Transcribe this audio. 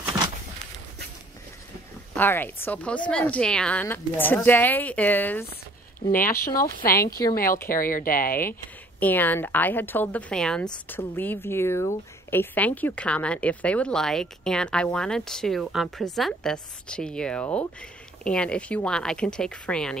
All right, so Postman Dan, today is National Thank Your Mail Carrier Day, and I had told the fans to leave you a thank you comment if they would like, and I wanted to present this to you. And if you want, I can take Franny.